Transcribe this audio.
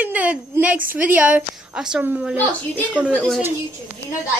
In the next video, I saw my it's Ross, you didn't put this on YouTube. You know that.